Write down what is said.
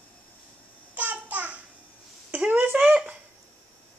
Who is it?